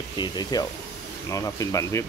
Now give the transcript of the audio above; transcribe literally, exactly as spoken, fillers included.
Thì giới thiệu nó là phiên bản vi ai pi.